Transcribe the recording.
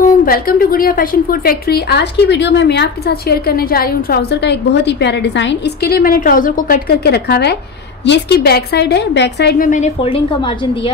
Welcome to Gudiya fashion food factory. आज की video में मैं आपके साथ शेयर करने जा रही हूँ ट्राउज़र का एक बहुत ही प्यारा डिज़ाइन। इसके लिए मैंने ट्राउज़र को कट करके रखा हुआ है। ये इसकी बैक साइड है। बैक साइड में मैंने फोल्डिंग का मार्जिन दिया।